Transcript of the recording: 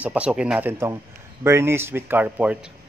So pasukin natin tong Bernice with carport.